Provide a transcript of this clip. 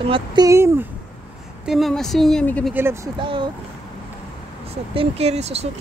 Mga team Mama Sinya, mega mega love shout out. Sa Team Kerry Suzuki.